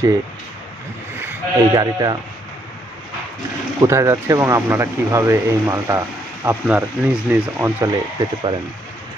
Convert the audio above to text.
যে এই গাড়িটা কোথায় যাচ্ছে এবং আপনারা কিভাবে এই মালটা আপনার নিজ নিজ অঞ্চলে পেতে পারেন।